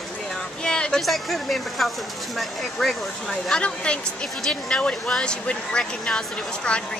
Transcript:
Yeah. Yeah, but that could have been because of the regular tomato. I don't think if you didn't know what it was, you wouldn't recognize that it was fried green.